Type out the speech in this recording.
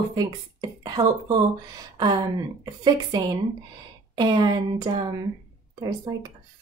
Helpful fixing. And there's like a